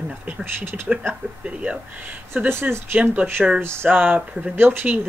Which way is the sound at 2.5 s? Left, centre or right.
Right.